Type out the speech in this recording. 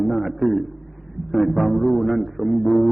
หน้าที่ ให้ความรู้นั้นสมบู